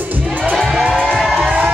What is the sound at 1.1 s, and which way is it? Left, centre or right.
Music, centre.